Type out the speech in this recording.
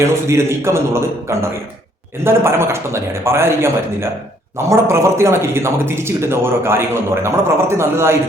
രേണു സുധിയുടെ നീക്കം എന്നുള്ളത് കണ്ടറിയാം. എന്തായാലും പരമ കഷ്ടം തന്നെയാണ്, പറയാതിരിക്കാൻ പറ്റുന്നില്ല. നമ്മുടെ പ്രവൃത്തി കണക്കിരിക്കും നമുക്ക് തിരിച്ചു കിട്ടുന്ന ഓരോ കാര്യങ്ങളെന്ന് പറയുന്നത്. നമ്മുടെ പ്രവൃത്തി നല്ലതായിരുന്നു.